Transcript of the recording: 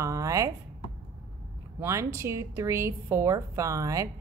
5. 1, 2, 3, 4, 5.